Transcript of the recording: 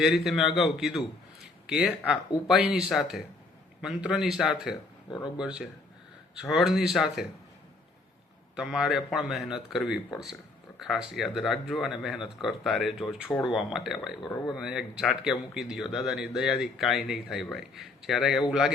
જે રીતે મેં અગાઉ કીધું કે આ ઉપાયની સાથે, મંત્રની સાથે, બરોબર છે, જળની સાથે તમારે પણ મહેનત કરવી પડશે. તો ખાસ યાદ રાખજો અને મહેનત કરતા રહેજો છોડવા માટે ભાઈ, બરોબર? અને એક ઝાટકે મૂકી દો, દાદાની દયાથી કાંઈ નહીં થાય ભાઈ. જ્યારે એવું લાગે.